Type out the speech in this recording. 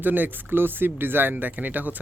জন্য exclusive design দেখেন, এটা হচ্ছে।